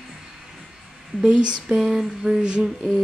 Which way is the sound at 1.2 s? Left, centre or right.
Right.